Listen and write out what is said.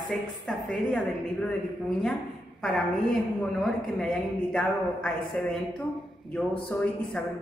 Sexta Feria del Libro de Vicuña. Para mí es un honor que me hayan invitado a ese evento. Yo soy Isabel.